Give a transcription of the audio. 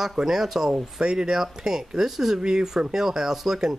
Aqua. Now it's all faded out pink. This is a view from Hillhouse looking